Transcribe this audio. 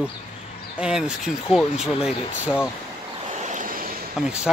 And it's concordance related, so I'm excited.